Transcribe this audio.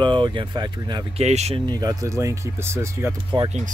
Again, factory navigation. You got the lane keep assist. You got the parking